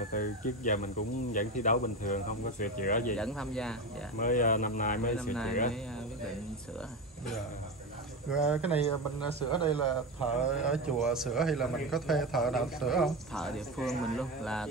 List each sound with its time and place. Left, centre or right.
0.1 s speech: left
3.2 s a man's voice: centre
4.2 s speech: left
5.1 s a man's voice: centre
8.5 s a man's voice: centre
8.7 s speech: centre
10.6 s a man's voice: centre